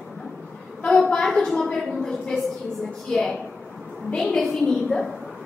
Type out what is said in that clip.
Então eu parto de uma pergunta de pesquisa que é bem definida.